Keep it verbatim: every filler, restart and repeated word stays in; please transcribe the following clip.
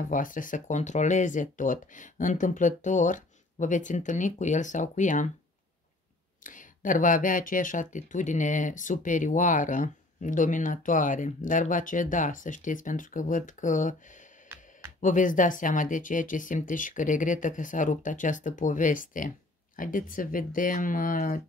Voastră, să controleze tot. Întâmplător vă veți întâlni cu el sau cu ea, dar va avea aceeași atitudine superioară, dominatoare, dar va ceda, să știți, pentru că văd că vă veți da seama de ceea ce simte și că regretă că s-a rupt această poveste. Haideți să vedem.